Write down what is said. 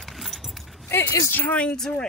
It is trying to rain.